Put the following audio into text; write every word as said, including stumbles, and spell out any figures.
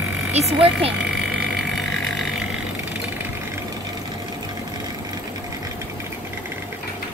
It's working.